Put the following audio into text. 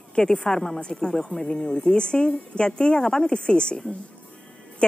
Και τη φάρμα μας εκεί που έχουμε δημιουργήσει, γιατί αγαπάμε τη φύση. Και